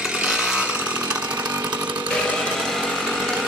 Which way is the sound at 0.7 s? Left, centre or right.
Centre.